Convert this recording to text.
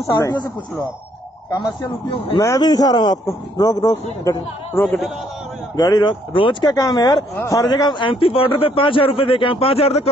RTO से पूछ लो आप, कमर्शियल उपयोग है। मैं भी दिखा रहा हूँ आपको। रोक रोक गाड़ी रोक गाड़ी रोक। रोज का काम है यार, हर जगह एमपी बॉर्डर पे 5000 रुपए देके आए, 5000 तो।